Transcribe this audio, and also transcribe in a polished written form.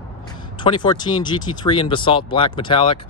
2014 GT3 in basalt black metallic.